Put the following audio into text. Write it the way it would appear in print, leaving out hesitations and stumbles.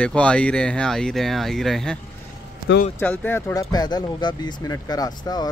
देखो आ ही रहे हैं, आ ही रहे हैं, आ ही रहे हैं। तो चलते हैं, थोड़ा पैदल होगा 20 मिनट का रास्ता। और।